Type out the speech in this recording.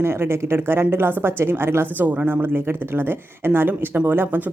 റെഡിയാക്കിയിട്ട് എടുക്കുക. 2 ഗ്ലാസ് പച്ചരിയും അര ഗ്ലാസ് ചോറാണ് നമ്മളിതിലേക്ക് എടുത്തിട്ടുള്ളത്. എന്നാലും ഇഷ്ടംപോലെ അപ്പം.